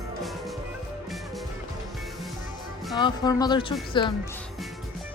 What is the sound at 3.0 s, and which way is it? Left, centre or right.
A woman's voice, centre.